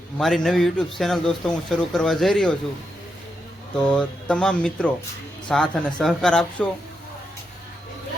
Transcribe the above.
મારી નવી YouTube channel દોસ્તો હું શરૂ કરવા જઈ રહ્યો છું, તો તમામ મિત્રો સાથ અને સહકાર આપશો.